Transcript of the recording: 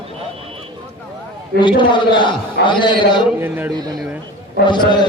విష్ణుమంగళ ఆంజనేయ గారు. అడుగుతాను.